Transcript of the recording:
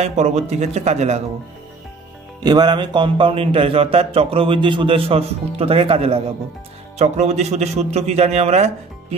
আমি পরবর্তী ক্ষেত্রে কাজে লাগাবো। এবার আমি কম্পাউন্ড ইন্টারেস্ট অর্থাৎ চক্রবৃদ্ধি সুদের সূত্রটাকে কাজে লাগাবো। চক্রবৃদ্ধি সুদের সূত্র কি জানি আমরা?